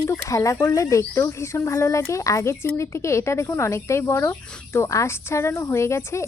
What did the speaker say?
কিন্তু খেলা করলে দেখতেও ভীষণ ভালো লাগে। আগের চিংড়ির থেকে এটা দেখুন অনেকটাই বড়। তো আঁশ ছাড়ানো হয়ে গেছে।